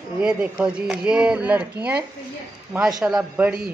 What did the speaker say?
ये देखो जी, ये लड़कियाँ माशाल्लाह बड़ी।